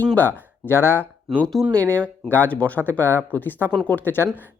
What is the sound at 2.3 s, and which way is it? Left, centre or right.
Speech, left.